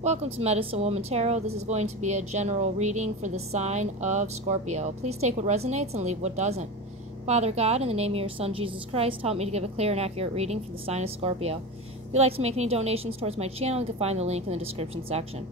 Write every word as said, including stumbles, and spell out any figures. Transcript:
Welcome to Medicine Woman Tarot. This is going to be a general reading for the sign of Scorpio. Please take what resonates and leave what doesn't. Father God, in the name of your Son, Jesus Christ, help me to give a clear and accurate reading for the sign of Scorpio. If you'd like to make any donations towards my channel, you can find the link in the description section.